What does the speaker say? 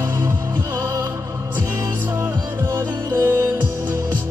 Your tears for another day.